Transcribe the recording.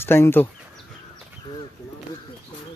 Time तो।